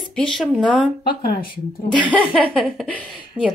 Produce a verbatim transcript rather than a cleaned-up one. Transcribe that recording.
Спишем на... Покрасим. Нет.